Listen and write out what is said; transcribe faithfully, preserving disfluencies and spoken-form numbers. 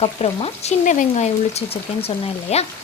அப்புறமா சின்ன வெங்காயம் உளிச்சு வச்சுருக்கேன்னு சொன்னேன் இல்லையா?